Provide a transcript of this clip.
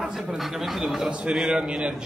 Praticamente devo trasferire la mia energia.